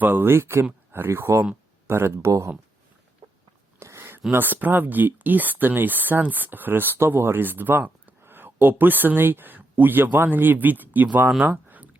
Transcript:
Великим гріхом перед Богом. Насправді істинний сенс Христового Різдва описаний у Євангелії від Івана.